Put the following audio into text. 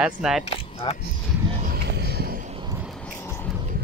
Last night. Huh?